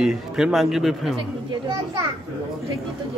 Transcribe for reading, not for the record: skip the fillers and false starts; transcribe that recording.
Phen mange be phen.